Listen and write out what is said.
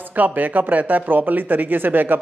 का बैकअप रहता है, प्रॉपरली तरीके से बैकअप।